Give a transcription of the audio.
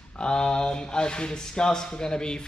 As we discussed, we're going to be